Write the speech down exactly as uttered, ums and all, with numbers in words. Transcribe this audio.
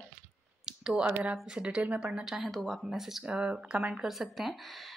तो अगर आप इसे डिटेल में पढ़ना चाहें तो आप मैसेज कमेंट कर सकते हैं।